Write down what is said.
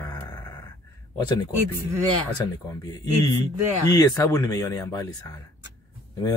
Wacha nikwambie. It's there. Wacha nikwambie. It's there. Hii hesabu nimeionea mbali sana.